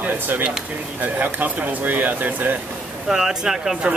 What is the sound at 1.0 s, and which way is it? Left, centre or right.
Speech, right.